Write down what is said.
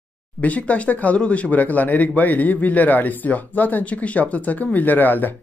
Beşiktaş'ta kadro dışı bırakılan Eric Bailly'yi Villarreal istiyor. Zaten çıkış yaptığı takım Villarreal'de.